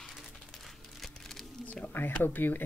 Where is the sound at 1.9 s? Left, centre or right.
Left.